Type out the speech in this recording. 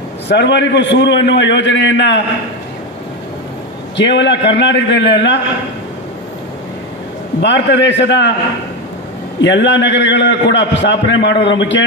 ಸರ್ವರಿಗೂ ಸೂರು ಎನ್ನುವ ಯೋಜನೆಯನ್ನು ಕೇವಲ ಕರ್ನಾಟಕದಲ್ಲಲ್ಲ, ಭಾರತ ದೇಶದ ಎಲ್ಲ ನಗರಗಳು ಕೂಡ ಸ್ಥಾಪನೆ ಮಾಡೋದ್ರ ಮುಖೇನ.